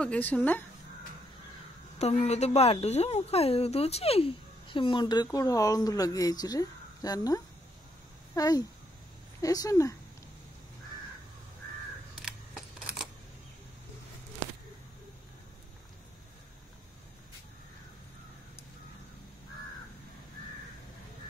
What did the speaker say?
କି ସୁନା, ତମେ ବୋଧେ ବାଡୁଛ, ମୁଁ ଖାଇବାକୁ ଦଉଛି। ସେ ମୁଣ୍ଡରେ କୋଉଠି ଅଳନ୍ଧୁ ଲଗେଇଛୁ ରେ ଜାନ? ଏଇ ଏ ସୁନା।